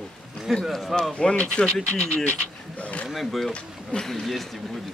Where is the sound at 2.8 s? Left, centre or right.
Left.